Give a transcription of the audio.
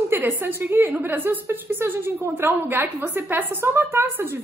Interessante que aqui no Brasil é super difícil a gente encontrar um lugar que você peça só uma taça de